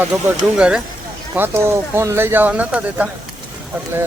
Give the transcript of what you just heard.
ગબ્બર ડુંગર હે, માં તો ફોન લઈ જવા નતા દેતા એટલે.